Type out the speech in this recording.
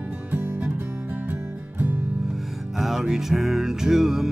I'll return to